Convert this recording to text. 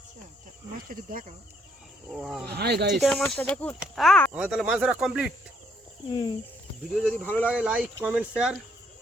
মাছটা একটু দেখাও। হাই গাইস, চিতল মাছটা দেখুন। আমাদের তাহলে মাছ ধরা কমপ্লিট। হুম। ভিডিও যদি ভালো লাগে like, comment, share.